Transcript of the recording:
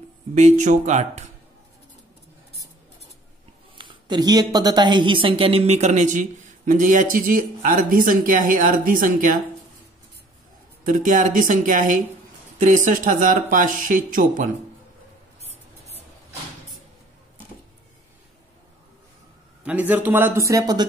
बेचोक 8. तर ही एक पद्धत आहे ही संख्या निम्मी करण्याची. म्हणजे याची जी अर्धी संख्या आहे, अर्धी संख्या, तर ती अर्धी संख्या आहे 63,554. आणि जर तुम्हाला दुसऱ्या पद्धतीने